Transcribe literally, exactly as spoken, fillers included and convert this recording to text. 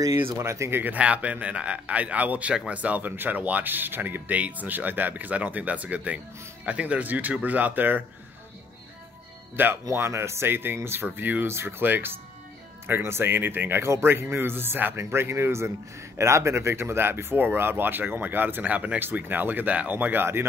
And when I think it could happen, and I, I, I will check myself and try to watch, trying to give dates and shit like that, because I don't think that's a good thing. I think there's YouTubers out there that wanna say things for views, for clicks. They're gonna say anything like, oh, breaking news, this is happening, breaking news. And, and I've been a victim of that before, where I'd watch like, oh my God, it's gonna happen next week now. Look at that. Oh my God, you know.